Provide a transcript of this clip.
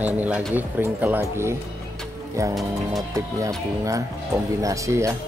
Ini lagi crinkle lagi yang motifnya bunga kombinasi ya.